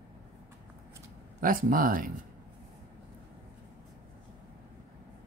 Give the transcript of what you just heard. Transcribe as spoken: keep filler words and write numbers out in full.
That's mine.